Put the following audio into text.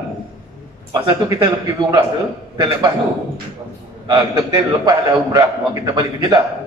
Masa tu kita pergi umrah tu, kita naik bas tu. Kita lepas dah umrah, kita balik ke Jeddah.